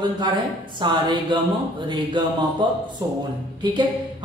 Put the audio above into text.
अलंकार है सा रे ग म रे ग म प सो ऑन, ठीक है।